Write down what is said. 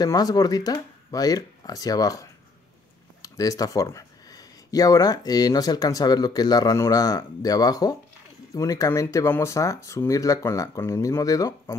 Más gordita va a ir hacia abajo, de esta forma. Y ahora no se alcanza a ver lo que es la ranura de abajo. Únicamente vamos a sumirla con el mismo dedo.